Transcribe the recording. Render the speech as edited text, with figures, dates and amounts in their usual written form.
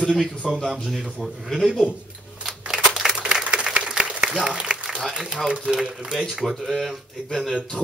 De microfoon, dames en heren, voor René Bon. Ja, nou, ik hou het een beetje kort. Ik ben